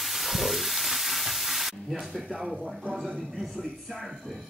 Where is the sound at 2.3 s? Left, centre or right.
Right.